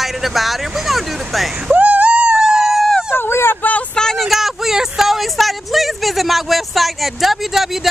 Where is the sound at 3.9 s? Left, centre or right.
Centre.